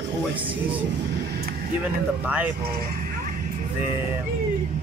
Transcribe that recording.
Always sees you. Even in the Bible, the